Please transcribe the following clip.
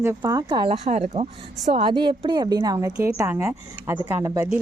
கொஞ்சம் பார்க்க அழகாக இருக்கும். ஸோ அது எப்படி அப்படின்னு அவங்க கேட்டாங்க. அதுக்கான பதில்.